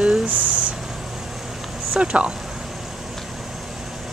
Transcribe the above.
Is so tall.